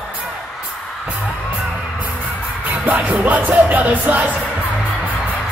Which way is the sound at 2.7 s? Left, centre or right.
Right.